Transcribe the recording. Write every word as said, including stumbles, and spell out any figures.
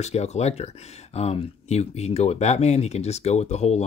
Scale collector. Um, he, he can go with Batman. He can just go with the whole